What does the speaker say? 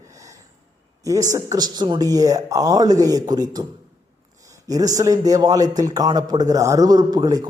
இயேசு கிறிஸ்துனுடைய ஆளுகையை குறித்தும் எருசலேம் தேவாலயத்தில் காணப்படுகிற அருவருப்புகளை.